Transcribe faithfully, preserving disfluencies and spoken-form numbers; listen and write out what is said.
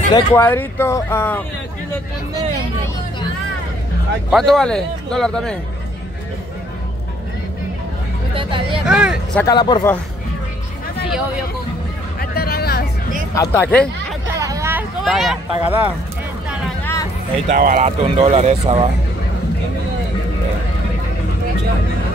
De cuadrito a... ¿Cuánto vale? ¿Dólar también? Usted está bien. ¡Eh! Sácala, porfa. Sí, obvio, con... Taragás. ¿Hasta qué? Taragás. ¿Cómo es? Tagadá. El Taragás. Ahí está barato, un dólar esa va.